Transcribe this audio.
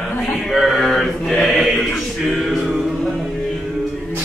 Happy birthday to you.